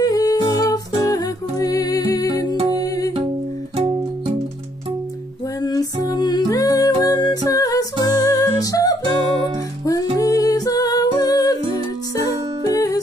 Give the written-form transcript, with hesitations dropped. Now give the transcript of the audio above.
Of the queen bee. When someday winter's wind shall blow, when leaves are withered, sap is